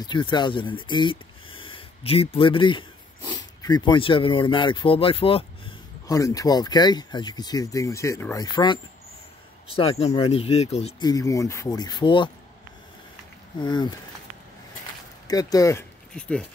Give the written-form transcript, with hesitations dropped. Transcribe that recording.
2008 Jeep Liberty 3.7 automatic 4x4, 112K. As you can see, the thing was hitting the right front. Stock number on this vehicle is 8144. Got just a